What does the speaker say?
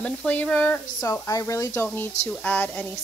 Lemon flavor, so I really don't need to add any.